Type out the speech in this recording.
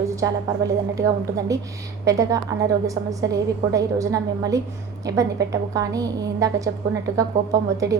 చాలా పర్వాలేదు అన్నట్టుగా ఉంటుందండి. పెద్దగా అనారోగ్య సమస్యలు ఏవి కూడా ఈ రోజున మిమ్మల్ని ఇబ్బంది పెట్టవు. కానీ ఇందాక చెప్పుకున్నట్టుగా కోపం, ఒత్తిడి.